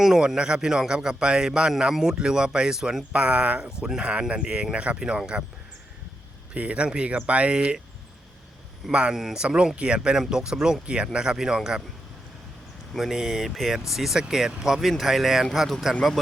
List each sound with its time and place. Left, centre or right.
0.0 s a man's voice: centre
3.1 s a man's voice: right
6.5 s speech: right
8.9 s speech: right
9.1 s a man's voice: centre
13.0 s a man's voice: centre